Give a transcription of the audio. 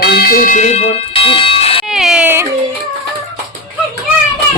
1 2 3 4.